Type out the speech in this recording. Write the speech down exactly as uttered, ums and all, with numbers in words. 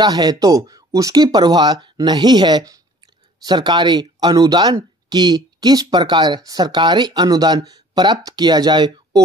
है तो उसकी परवाह नहीं है। सरकारी अनुदान की किस प्रकार सरकारी अनुदान प्राप्त किया जाए।